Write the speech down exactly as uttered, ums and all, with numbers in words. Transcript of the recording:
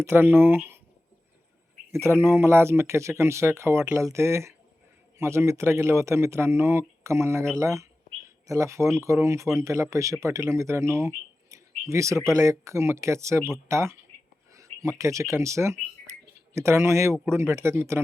मित्रांनो मित्रांनो मला आज मक्याचे कणसं खाऊ वाटलं ते. माझा मित्र गेला होता मित्रांनो कमालनगरला, त्याला फोन करून फोनपेला पैसे पाठवले मित्रांनो. वीस रुपयाला एक मक्याचं भुट्टा, मक्याचे कणसं मित्रांनो, हे उकडून भेटतात मित्रांनो.